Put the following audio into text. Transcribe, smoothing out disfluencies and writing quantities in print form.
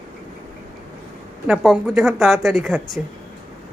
না, পঙ্কজ এখন তাড়াতাড়ি খাচ্ছে।